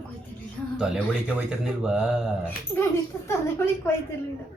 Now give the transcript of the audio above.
ತಲೆ ಒಳಿಕೆ ಹೋಯ್ತಿರ್ನಿಲ್ವಾ? ಗಣಿತ ತಲೆ ಒಳಗೆ ಹೋಯ್ತಿರ್ಲಿಲ್ಲ.